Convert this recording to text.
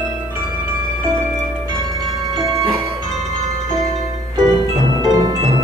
(no speech)